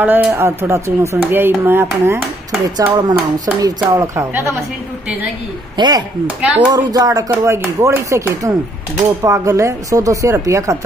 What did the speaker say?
और थोड़ा चूनो सुन दिया, मैं अपने थोड़े चावल बनाऊं, समीर चावल खाओ। क्या तो मशीन टूटे जाएगी। है, और उजाड़ करवाएगी गोली से के तू, वो पागल है, 100-200 रुपया खातर।